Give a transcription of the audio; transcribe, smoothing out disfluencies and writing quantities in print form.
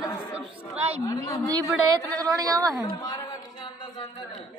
Subscribe नहीं बड़े इतना चलाने आवा है।